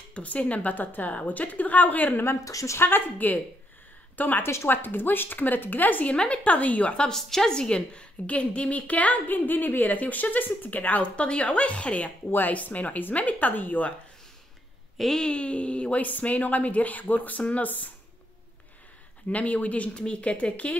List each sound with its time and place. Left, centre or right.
0.1 s a woman's voice: left
2.8 s speech: left
3.2 s a woman's voice: left
4.4 s a woman's voice: left
6.1 s a woman's voice: left
7.2 s a woman's voice: centre
7.7 s a woman's voice: left
11.1 s a woman's voice: left
12.3 s speech: left
12.5 s a woman's voice: left
15.2 s a woman's voice: left
19.2 s a woman's voice: left